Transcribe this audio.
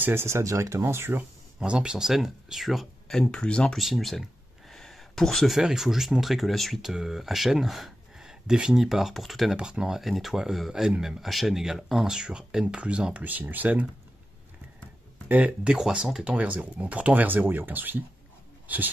CSSA directement sur moins 1 puissance n sur n plus 1 plus sinus n. Pour ce faire, il faut juste montrer que la suite hn, définie par pour tout n appartenant à n étoile, n même, hn égale 1 sur n plus 1 plus sinus n, est décroissante et tend vers 0. Bon, pour tend vers 0, il n'y a aucun souci. Ceci